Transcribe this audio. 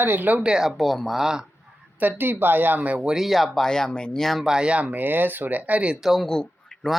တွေလုပ်တဲ့အပေါ်မှာသတိပါရမယ်ဝီရိယပါရမယ်ဉာဏ်ပါရမယ်ဆိုတဲ့အဲ့ဒီသုံးခုလွမ်း။